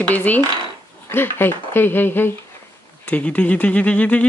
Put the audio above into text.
Busy? Hey, hey, hey, hey. Diggy, diggy, diggy, diggy, diggy.